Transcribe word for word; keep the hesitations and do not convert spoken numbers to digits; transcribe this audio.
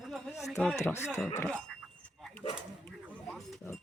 ஸ்தோத்திரம், ஸ்தோத்திரம்.